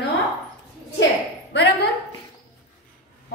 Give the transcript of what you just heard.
છે, બરાબર?